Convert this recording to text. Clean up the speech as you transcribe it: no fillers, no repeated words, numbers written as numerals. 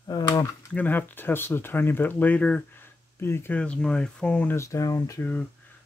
I'm going to have to test it a tiny bit later because my phone is down to